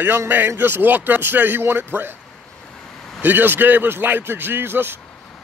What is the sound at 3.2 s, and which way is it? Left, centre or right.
A man's voice, right.